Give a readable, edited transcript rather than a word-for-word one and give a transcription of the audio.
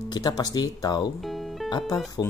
Kita pasti tahu apa fungsi.